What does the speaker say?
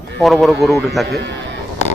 বড় বড় গরু উঠে থাকে।